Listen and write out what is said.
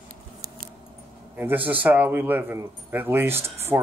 And this is how we live in, at least for